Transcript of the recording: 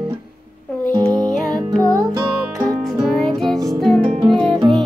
Leah Wilcox, my distant.